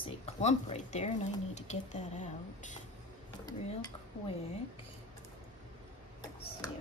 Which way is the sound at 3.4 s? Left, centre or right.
Centre.